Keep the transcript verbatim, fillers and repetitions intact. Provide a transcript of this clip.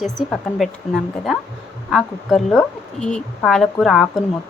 చేసి పక్కన పెట్టుకున్నాం కదా, ఆ కుక్కర్లో ఈ పాలకూర ఆకును మొత్తం.